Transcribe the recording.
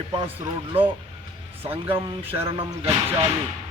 Bypass రోడ్లో సంఘం శరణం గచ్చామి.